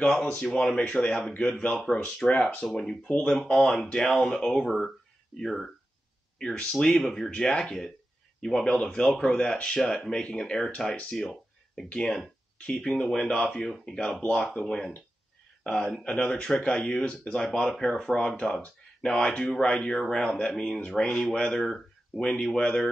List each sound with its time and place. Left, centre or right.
0.0 s speech: centre
6.3 s speech: centre
17.4 s speech: centre
18.3 s speech: left